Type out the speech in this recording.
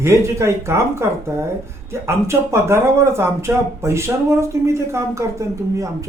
हे जे काही काम करताय ते आमच्या पगारावरच, आमच्या पैशांवरच तुम्ही ते काम करताय आणि तुम्ही आमच्या.